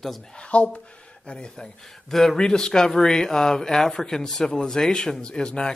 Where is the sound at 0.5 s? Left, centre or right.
Left.